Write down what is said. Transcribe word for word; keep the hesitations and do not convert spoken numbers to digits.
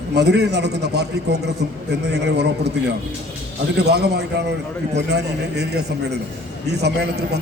മധുരയിൽ നടക്കുന്ന പാർട്ടി കോൺഗ്രസും എന്ന് ഞങ്ങളെ ഓർമ്മപ്പെടുത്തുകയാണ്. അതിന്റെ ഭാഗമായിട്ടാണ് ഈ പൊന്നാനിയിലെ ഏരിയ സമ്മേളനം. ഈ സമ്മേളനത്തിൽ.